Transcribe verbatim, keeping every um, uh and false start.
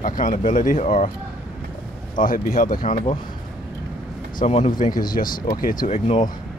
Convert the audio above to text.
Accountability or, or be held accountable. Someone who thinks it's just okay to ignore.